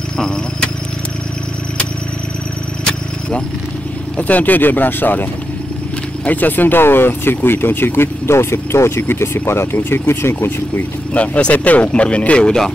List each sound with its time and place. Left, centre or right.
2.8 s vehicle: centre
4.2 s speech: left
11.1 s speech: left